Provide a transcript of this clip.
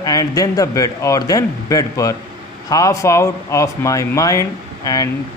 And then the bed, और then bed पर। Half out of my mind and.